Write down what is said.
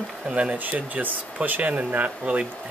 And then it should just push in and not really